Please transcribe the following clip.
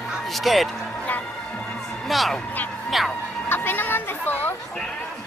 You scared? No. No. No. No. I've been on one before.